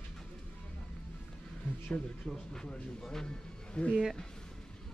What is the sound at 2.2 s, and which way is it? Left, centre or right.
Speech, left.